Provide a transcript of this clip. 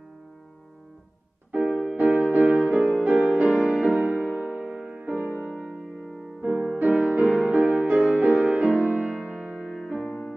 (no speech)